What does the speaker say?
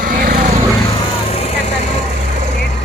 మేము మా సీతక్కను.